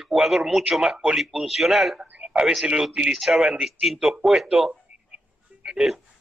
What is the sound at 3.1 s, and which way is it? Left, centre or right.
Speech, centre.